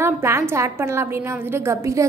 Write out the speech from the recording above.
Plans add பண்ணலாம் அப்படின்னா வந்துட்டு கப்பி.